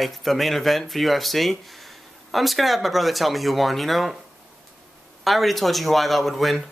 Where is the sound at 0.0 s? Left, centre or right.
Centre.